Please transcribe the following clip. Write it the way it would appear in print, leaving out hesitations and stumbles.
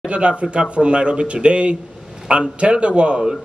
Africa from Nairobi today and tell the world.